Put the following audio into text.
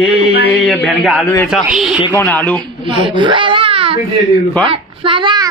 ये बहन का आलू ऐसा, ये कौन है आलू? कौन?